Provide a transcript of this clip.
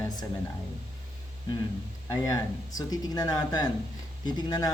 SMNI. Ayan. So titignan natin. Titignan.